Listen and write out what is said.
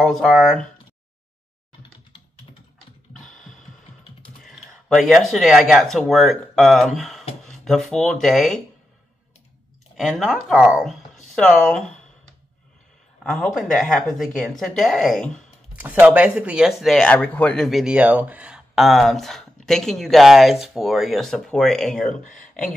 Are. But yesterday I got to work the full day in non-call. So I'm hoping that happens again today. So basically yesterday I recorded a video thanking you guys for your support and your